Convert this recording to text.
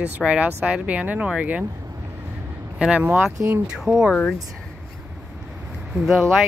Just right outside of Bandon, Oregon. And I'm walking towards the light.